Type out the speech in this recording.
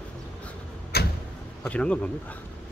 확실한 건 뭡니까?